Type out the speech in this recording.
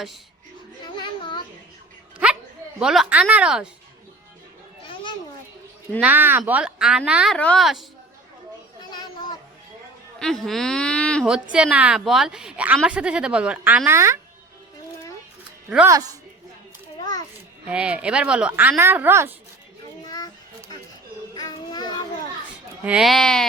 হ্যাঁ, বলো আনারস। না, বল আনারস। হুম, হচ্ছে না। বল আমার সাথে সাথে বল, বল আনা রস। হ্যাঁ, এবার বলো আনারস। হ্যাঁ।